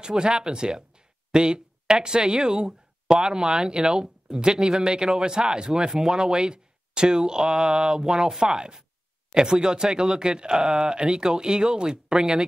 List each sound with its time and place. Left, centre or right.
0.0 s speech: right
3.5 s a man's voice: right
4.6 s speech: centre
4.8 s a man's voice: right
6.3 s a sound: right
7.2 s speech: right
8.5 s a man's voice: right
10.6 s speech: centre
11.1 s a man's voice: right
12.2 s speech: centre